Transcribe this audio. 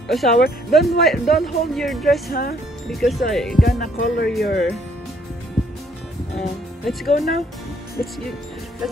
Oh, shower. Don't hold your dress, huh? Because I gonna color your. Let's go now. Let's.